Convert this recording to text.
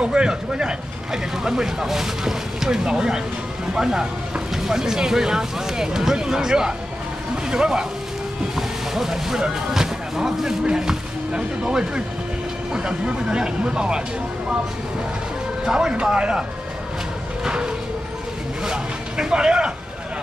过了，这边来，还得就买200块，买200块，上班啦，上班谢谢你哦，谢谢。你做东西啊，你就买吧。我才过来，然后这边来，然后这多位对，我讲这边不能，你们包来，啥位200来啦？200了啦。